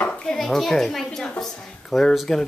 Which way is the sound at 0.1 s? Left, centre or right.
Centre.